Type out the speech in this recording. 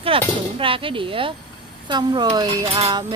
Cái lạp xưởng ra cái đĩa, xong rồi.